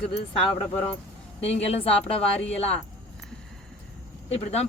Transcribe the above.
இருக்குது, சாப்பிட போகிறோம். நீங்களும் சாப்பிட வாரியலா? இப்படி தான்.